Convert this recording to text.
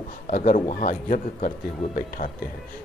अगर वहाँ यज्ञ करते हुए बैठाते हैं।